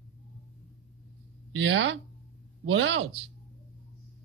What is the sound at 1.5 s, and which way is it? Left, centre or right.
Speech, right.